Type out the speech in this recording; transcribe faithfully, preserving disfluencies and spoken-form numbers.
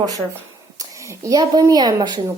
Шеф. Я поміняю машину.